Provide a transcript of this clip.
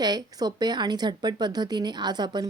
सोपे आणि झटपट पद्धतीने आज आपण.